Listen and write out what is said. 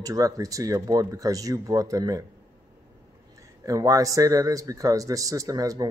Directly to your board because you brought them in. And why I say that is because this system has been